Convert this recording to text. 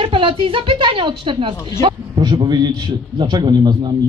Interpelacje i zapytania od 14. Proszę powiedzieć, dlaczego nie ma z nami